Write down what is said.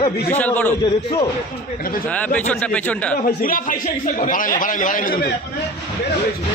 বিশাল বড়। দেখছো? হ্যাঁ, পেছনটা পেছনটা। বাড়াইলো বাড়াইলো বাড়াইলো।